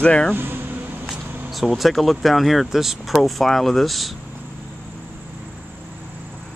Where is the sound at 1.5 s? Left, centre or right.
Centre.